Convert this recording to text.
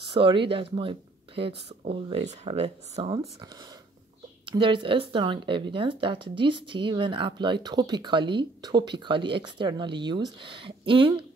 Sorry that my pets always have a sounds. There is a strong evidence that this tea, when applied topically, externally used in